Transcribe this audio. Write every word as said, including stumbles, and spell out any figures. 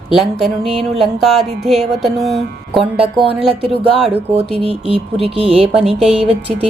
లంకను నేను లంకాది దేవతను. కొండ కోనల తిరుగాడు కోతివి, ఈ పురికి ఏ పనికై వచ్చితి?